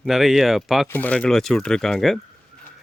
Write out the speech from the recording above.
நிறைய பாக்கு மரங்கள் வச்சு விட்ருக்காங்க.